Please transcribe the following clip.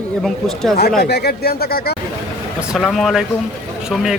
এবং কুষ্টিয়া জেলায়। প্যাকেট দেন তো কাকা। আসসালামু আলাইকুম, সুমি।